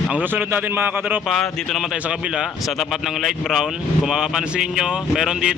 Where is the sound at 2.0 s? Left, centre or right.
Centre.